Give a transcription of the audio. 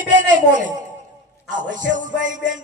બેન બોલે. આ વચ્ચે ઉભા ઈ બેન.